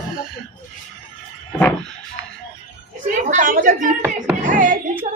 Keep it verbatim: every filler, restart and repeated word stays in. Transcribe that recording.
আমাদের হ্যাঁ।